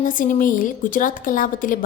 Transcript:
എന്ന സിനിമയിൽ ഗുജറാത്ത് കലാപത്തിലെ.